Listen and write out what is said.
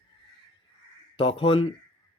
তখন।